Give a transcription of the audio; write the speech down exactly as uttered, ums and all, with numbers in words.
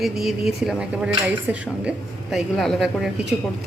দিয়ে দিয়েছিলাম একেবারে রাইসের সঙ্গে, তাই এগুলো আলাদা করে আর কিছু করতে।